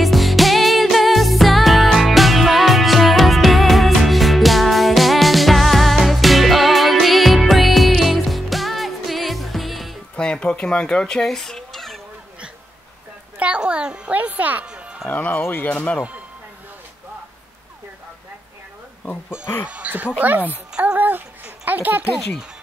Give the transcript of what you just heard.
Hail the Sun of Righteousness, light and life to all he brings. Rise with him. Playing Pokemon Go, Chase? That one. What is that? I don't know. Oh, you got a medal. Oh, it's a Pokemon. Oh, I It's a Pidgey.